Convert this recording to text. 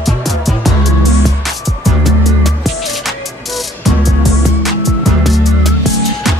(no speech)